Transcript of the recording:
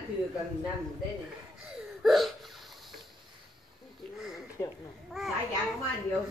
ถือกันนั่นได้นี่ สายยางมาเดียว